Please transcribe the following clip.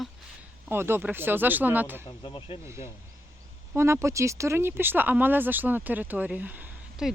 О, добре, все, зайшло на. Вона там за машиною, де вона? Вона по тій стороні пішла, а мале зайшло на територію. То й